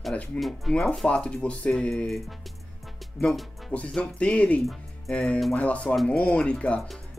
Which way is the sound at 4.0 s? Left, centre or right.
Left.